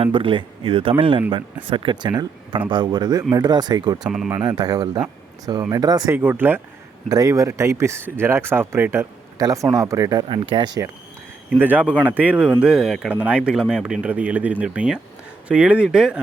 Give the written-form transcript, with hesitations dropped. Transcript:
நண்பர்களே, இது தமிழ் நண்பன் சர்க்கட் சேனல். இப்போ நம்ம பார்க்க போகிறது மெட்ராஸ் ஹைகோர்ட் சம்மந்தமான தகவல் தான். ஸோ மெட்ராஸ் ஹைகோர்ட்டில் driver, typist, xerox operator, telephone operator and cashier இந்த ஜாபுக்கான தேர்வு வந்து கடந்த ஞாயிற்றுக்கிழமை அப்படின்றது எழுதியிருந்திருப்பீங்க. ஸோ எழுதிட்டு